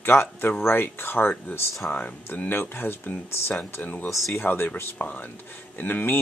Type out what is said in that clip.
Got the right cart this time. The note has been sent and we'll see how they respond. In the